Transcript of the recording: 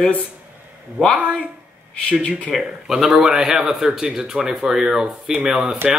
Is why should you care? Well, number one, I have a 13 to 24-year-old female in the family.